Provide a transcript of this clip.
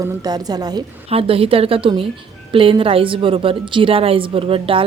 बनून तयार झाला आहे. हा दही तडका तुम्ही प्लेन राईसबरोबर, जिरा राईसबरोबर, डाल.